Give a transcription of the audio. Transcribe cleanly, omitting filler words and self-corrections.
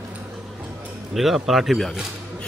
देखा पराठे भी आ गए।